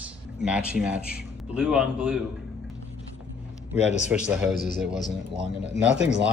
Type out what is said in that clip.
Matchy match. Blue on blue. We had to switch the hoses. It wasn't long enough. Nothing's long.